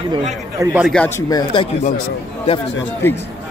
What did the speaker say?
You know, everybody got you, man. Thank you, brother. Definitely, brother. Peace.